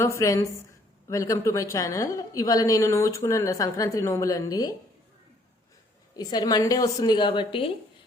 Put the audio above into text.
Hello friends, welcome to my channel. ఇవాళ నేను నోచుకున్న సంక్రాంతి నోములండి. ఈసారి మండే వస్తుంది కాబట్టి.